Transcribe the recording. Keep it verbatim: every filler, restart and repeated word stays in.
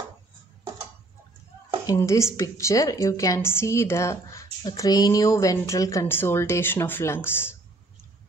In this picture, you can see the cranioventral consolidation of lungs.